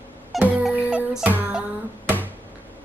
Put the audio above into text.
หนึ่งสอง